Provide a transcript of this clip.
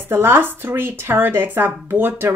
The last three tarot decks I've bought